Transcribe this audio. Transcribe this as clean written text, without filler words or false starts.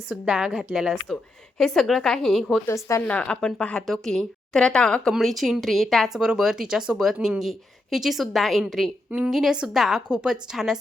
सुद्धा घातलेला असतो. हे सगळं काही होत असताना आपण पाहतो की तर आता कमळीची एंट्री, त्याचबरोबर तिच्यासोबत निंगी हिची सुद्धा एंट्री. निंगीने सुद्धा खूपच छान.